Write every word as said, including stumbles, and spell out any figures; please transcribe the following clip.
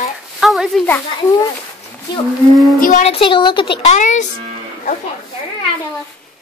Oh, isn't that cool? Do you, do you want to take a look at the udders? Okay, turn around, Ella.